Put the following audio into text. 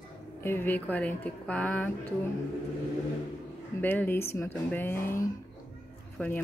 EV44, belíssima também, folhinha.